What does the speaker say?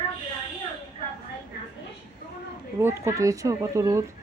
রোদ কত দেখছো, কত রোদ।